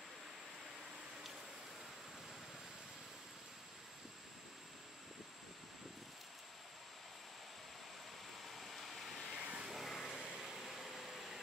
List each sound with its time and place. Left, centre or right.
8.5 s vehicle: centre
9.4 s vehicle: right
9.7 s vehicle: centre
10.4 s a sound: centre